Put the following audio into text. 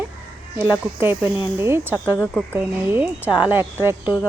ఇలా కుక్ అయిపోయినాయండి, చక్కగా కుక్ అయినాయి, చాలా అట్రాక్టివ్గా.